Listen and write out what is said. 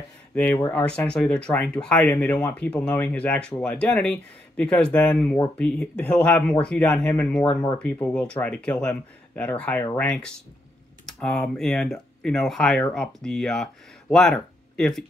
They are essentially, they're trying to hide him. They don't want people knowing his actual identity, because then he'll have more heat on him, and more and more people will try to kill him that are higher ranks, and, you know, higher up the ladder. If